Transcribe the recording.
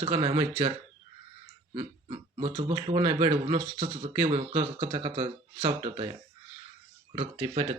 का नाही मच्छर. मग तो बसलो का नाही बेडवर, नुसतं केवळ कचा कचा चावतात या रक्त पेटत.